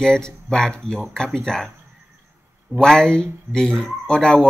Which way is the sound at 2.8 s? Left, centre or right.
Centre.